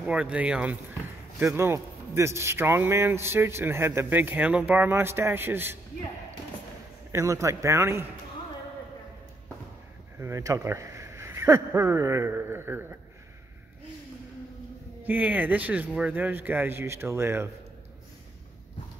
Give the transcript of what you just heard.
Wore this strongman suits and had the big handlebar mustaches. Yeah. And looked like Bounty. And they talk like, yeah, this is where those guys used to live.